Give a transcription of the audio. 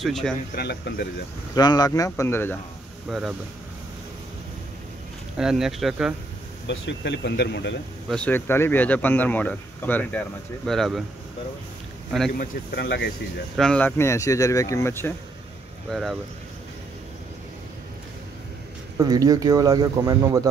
શું છે? 3,15,000. 3,15,000, બરાબર. અને next tractor? 241, 15 model. 241, 2015 model, બરાબર. ટાયરમાં છે. બરાબર. અને કિંમત છે 3,80,000. 3,80,000 રૂપિયા કિંમત છે, બરાબર. વિડીયો કેવો લાગ્યો કોમેન્ટમાં બતાવો.